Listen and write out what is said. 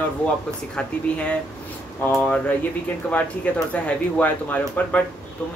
और वो आपको सिखाती भी हैं। और ये वीकेंड का वार ठीक है, थोड़ा सा हैवी हुआ है तुम्हारे ऊपर, बट तुम।